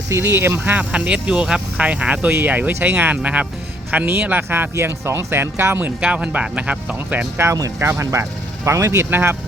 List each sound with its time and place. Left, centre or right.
0.1 s speech: right
0.7 s speech: centre; by 5.8 s right
5.8 s speech: centre
7.8 s speech: right
9.0 s speech: right